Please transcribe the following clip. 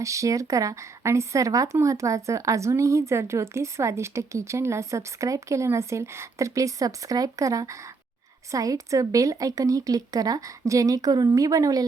Share करा आणि सर्वात महत्त्वाचं, अजूनही जर ज्योती स्वादिष्ट किचनला सबस्क्राईब केलं नसेल तर प्लीज सबस्क्राईब करा. साईडचं बेल आयकनही क्लिक करा, जेणेकरून मी बनवलेला.